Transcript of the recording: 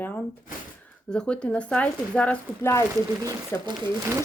Варіант. Заходьте на сайтик, зараз купляйте, дивіться, поки є.